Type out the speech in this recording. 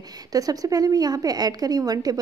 तो सबसे पहले मैं यहाँ पे ऐड कर रही हूँ 1 टेबल।